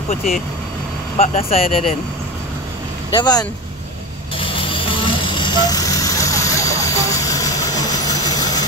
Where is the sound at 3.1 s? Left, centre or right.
Centre.